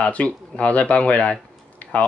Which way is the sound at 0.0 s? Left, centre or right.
Left.